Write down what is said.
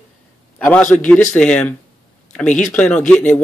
I might as well give this to him. I mean, he's planning on getting it.